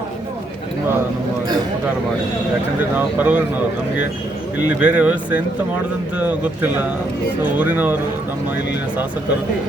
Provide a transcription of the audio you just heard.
ತುಂಬ ನಮ್ಮ ಉಪಕಾರ ಮಾಡಿದ್ರು. ಯಾಕಂದರೆ ನಾವು ಪರವೂರಿನವರು, ನಮಗೆ ಇಲ್ಲಿ ಬೇರೆ ವ್ಯವಸ್ಥೆ ಎಂತ ಮಾಡೋದಂತ ಗೊತ್ತಿಲ್ಲ. ಸೊ ಊರಿನವರು, ನಮ್ಮ ಇಲ್ಲಿನ ಶಾಸಕರು.